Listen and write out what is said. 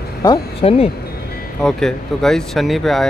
हाँ छन्नी, ओके। तो गाइस छन्नी पे आए।